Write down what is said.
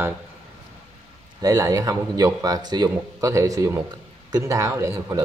Lấy lại ham muốn tình dục và có thể sử dụng một kín đáo để người phụ nữ.